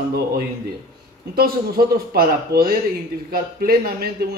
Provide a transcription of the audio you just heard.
Hoy en día. Entonces nosotros, para poder identificar plenamente un